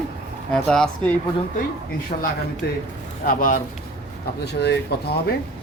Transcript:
তা আজকে এই পর্যন্তই। ইনশাল্লাহ আগামীতে আবার আপনাদের সাথে কথা হবে।